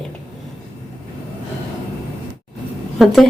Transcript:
ಮತ್ತು.